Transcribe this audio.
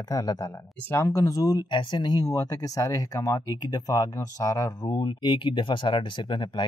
था अल्लाह ताला ने। इस्लाम का नुज़ूल ऐसे नहीं हुआ था कि सारे अहकामात एक ही दफ़ा आ गए और सारा रूल एक ही दफ़ा, सारा डिसिप्लिन अप्लाई।